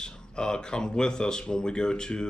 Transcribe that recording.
Come with us when we go to